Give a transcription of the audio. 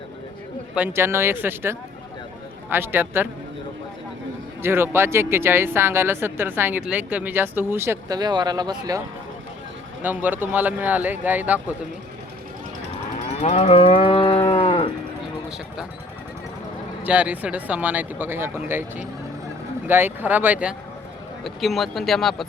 9561780541. सांगायला 70 सांगितले, कमी जास्त होऊ शकतं व्यवहाराला बसल्यावर. नंबर तुम्हाला मिळाले. गाय दाखवतो मी, हे बघू शकता. चारी सड समान आहे ती बघा. ह्या पण गायची गाय खराब आहे त्या, पण किंमत पण त्या मापात.